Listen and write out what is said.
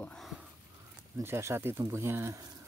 Mensiasati tumbuhnya.